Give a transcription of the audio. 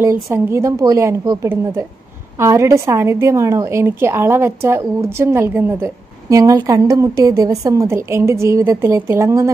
സംഗീതം പോലെ അനുഭവപ്പെടുന്നത്? ആരുടെ സാന്നിധ്യമാണോ എനിക്ക് അളവറ്റ ഊർജം നൽകുന്നത്? ഞങ്ങൾ കണ്ടുമുട്ടിയ ദിവസം മുതൽ എന്റെ ജീവിതത്തിലെ തിളങ്ങുന്ന